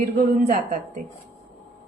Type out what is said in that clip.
विरघळून जातात ते.